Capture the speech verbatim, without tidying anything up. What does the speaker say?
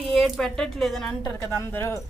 ఏడు పెట్టట్లేదు అని అంటారు కదా అందరూ.